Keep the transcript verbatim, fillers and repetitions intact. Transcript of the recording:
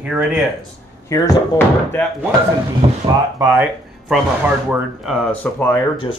Here it is. Here's a board that was indeed bought by from a hardware uh, supplier just